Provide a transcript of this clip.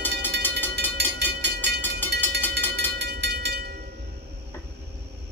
(no speech)